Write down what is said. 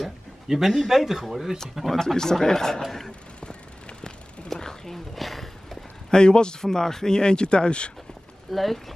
Je bent niet beter geworden, dat je... Oh, het is toch echt... Ik heb echt geen idee. Hey, hoe was het vandaag in je eentje thuis? Leuk.